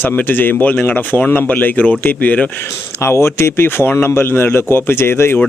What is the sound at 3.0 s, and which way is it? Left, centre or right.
Speech, left.